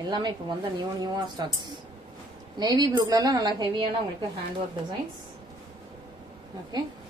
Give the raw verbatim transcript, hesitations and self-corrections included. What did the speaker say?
எல்லாமே இப்போ வந்து நியூ நியூவாக stocks. Navy blue கலர்ல நல்லா ஹெவியான உங்களுக்கு hand work designs. Okay.